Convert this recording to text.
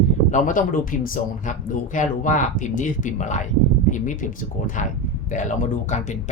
เราไม่ต้องมาดูพิมพ์ทรงนะครับ ดูแค่รู้ว่าพิมพ์นี้พิมพ์อะไร พิมพ์นี้พิมพ์สุโขทัยแต่เรามาดูการเปลี่ยนแปลง